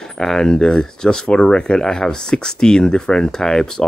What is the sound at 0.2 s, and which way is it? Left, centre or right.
Speech, centre.